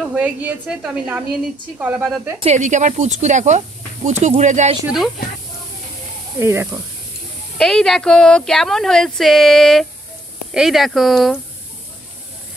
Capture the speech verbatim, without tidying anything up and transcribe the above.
হয়ে গিয়েছে, তো আমি নামিয়ে নিচ্ছি কলা পাতাতে। এদিকে আবার পুচকু দেখো, পুচকু ঘুরে যায় শুধু। এই দেখো, এই দেখো কেমন হয়েছে, এই দেখো।